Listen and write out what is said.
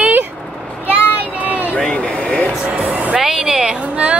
Rainy. Rainy. Rainy. Hello.